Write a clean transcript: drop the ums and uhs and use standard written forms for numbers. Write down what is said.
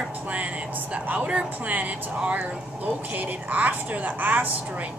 Planets. The outer planets are located after the asteroid.